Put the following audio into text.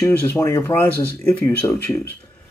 Choose as one of your prizes if you so choose.